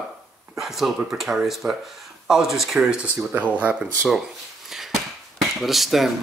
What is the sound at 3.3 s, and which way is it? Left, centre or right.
Speech, right.